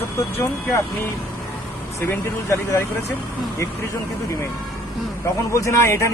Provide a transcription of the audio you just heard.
70 জনকে আপনি 70 রুল জারি করেছেন, 31 জন কিন্তু রিমেইন। তখন বলছে না এটা।